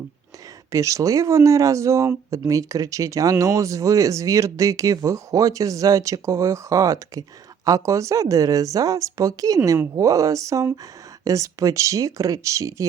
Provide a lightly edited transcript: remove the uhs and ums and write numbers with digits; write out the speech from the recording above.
Пішли вони разом, ведмідь кричить: "Ану, звір дикий, виходь із зайчикової хатки". А коза дереза спокійним голосом з печі кричить.